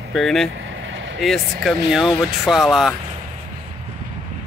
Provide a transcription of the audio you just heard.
Né? Esse caminhão, vou te falar.